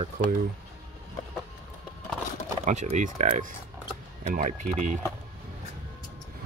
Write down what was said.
Clue. A bunch of these guys. NYPD.